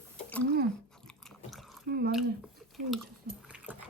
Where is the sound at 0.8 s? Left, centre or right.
Centre.